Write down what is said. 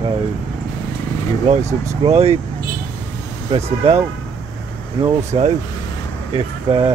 So if you'd like, subscribe, press the bell, and also if